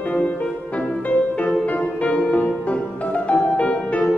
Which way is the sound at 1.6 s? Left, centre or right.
Left.